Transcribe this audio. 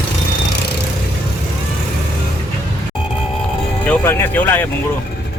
કેવું પ્રજ્ઞેશ, કેવું લાગે ભૂંગળું?